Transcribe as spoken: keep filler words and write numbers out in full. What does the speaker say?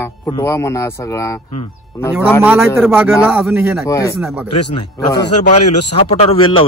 फुटवा म्हणा सगळा. हम्म. आणि एवढा माल आहे तर बागाला अजून हे नाही, होय. ट्रेस नाही बागाला. ट्रेस नाही. आता सर बघायला गेलो, सहा फुटावर वेल लावले.